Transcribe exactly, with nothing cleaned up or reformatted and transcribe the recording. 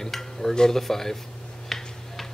Or go to the five.